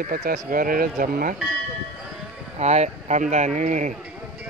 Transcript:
50 गरेर जम्मा आय आम्दानी।